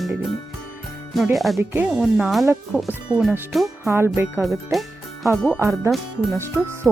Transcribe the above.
ನೋಡಿ, ಅದಕ್ಕೆ ಒಂದು 4 ಸ್ಪೂನಷ್ಟು ಹಾಲು ಬೇಕಾಗುತ್ತೆ ಹಾಗೂ ಅರ್ಧ ಸ್ಪೂನಷ್ಟು.